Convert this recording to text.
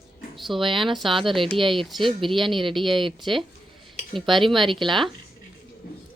சுவையான சாதம் ரெடி ஆயிடுச்சு, பிரியாணி ரெடி ஆயிடுச்சு. நீ பரிமாறிக்கலாம்.